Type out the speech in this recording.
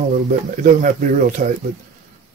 A little bit. It doesn't have to be real tight, but.